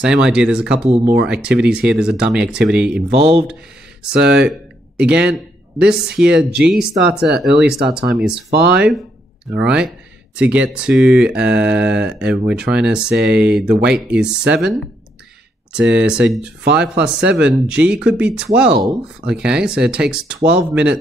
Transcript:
Same idea, there's a couple more activities here. There's a dummy activity involved. So again, this here, G starts at earliest start time is 5, all right, to get to, and we're trying to say the wait is 7. To say 5 plus 7, G could be 12, okay? So it takes 12 minutes.